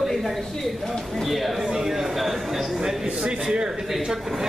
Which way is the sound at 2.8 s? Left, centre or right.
Centre.